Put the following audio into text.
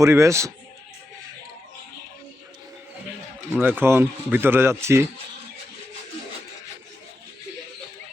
পরিবেশ। আমরা এখন ভিতরে যাচ্ছি।